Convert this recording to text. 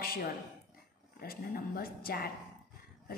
અક્ષર. પ્રશ્ન નંબર 4.